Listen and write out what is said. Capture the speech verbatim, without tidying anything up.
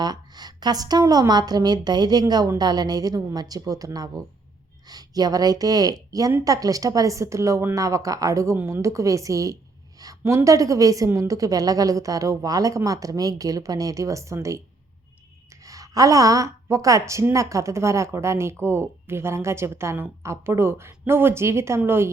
కష్టంలో మాత్రమే ధైర్యంగా ఉండాలనేది నువ్వు మర్చిపోతున్నావు. ఎవరైతే ఎంత క్లిష్ట పరిస్థితుల్లో ఉన్నా ఒక అడుగు ముందుకు వేసి ముందడుగు వేసి ముందుకు వెళ్ళగలుగుతారో వాళ్ళకి మాత్రమే గెలుపు అనేది వస్తుంది. అలా ఒక చిన్న కథ ద్వారా కూడా నీకు వివరంగా చెబుతాను. అప్పుడు నువ్వు జీవితంలో.